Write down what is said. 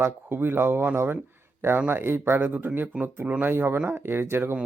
খুবই লাভবান হবেন, কেননা এই পায়রা দুটো নিয়ে কোনো তুলনাই হবে না। এর যেরকম।